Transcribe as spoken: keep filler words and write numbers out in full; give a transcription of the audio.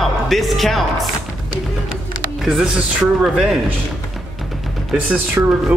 This counts. Because this is true revenge. This is true.